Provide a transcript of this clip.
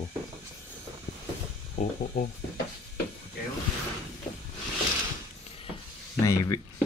Ô. Này.